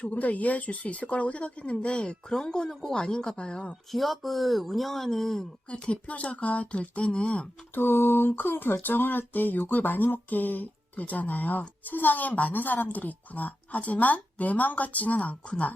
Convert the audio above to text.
조금 더 이해해 줄 수 있을 거라고 생각했는데 그런 거는 꼭 아닌가 봐요. 기업을 운영하는 그 대표자가 될 때는 보통 큰 결정을 할 때 욕을 많이 먹게 되잖아요. 세상에 많은 사람들이 있구나. 하지만 내 맘 같지는 않구나.